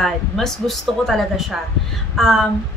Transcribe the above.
Mas gusto ko talaga siya.